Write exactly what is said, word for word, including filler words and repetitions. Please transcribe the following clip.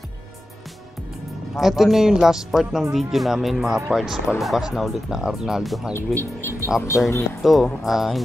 Ito na yung last part ng video namin mga parts, palabas na ulit ng Arnaldo Highway. After nito, uh,